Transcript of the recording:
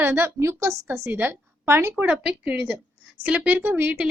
கலந்த மியூக்கஸ் கசிதல், பனிக்குடப்பை கிழிதல். சில பேருக்கு வீட்டில்.